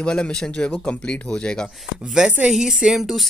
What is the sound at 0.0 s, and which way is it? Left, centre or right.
Speech, left.